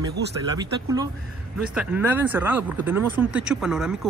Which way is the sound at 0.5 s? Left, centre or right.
Centre.